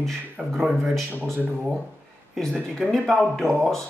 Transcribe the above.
Of growing vegetables at home is that you can nip outdoors.